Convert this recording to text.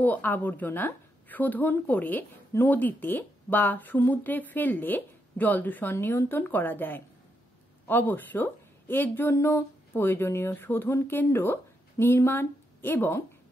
ও আবর্জনা শোধন করে নদীতে বা সমুদ্রে ফেললে জলদূষণ নিয়ন্ত্রণ করা যায়। অবশ্য এর জন্য প্রয়োজনীয় শোধন কেন্দ্র নির্মাণ এবং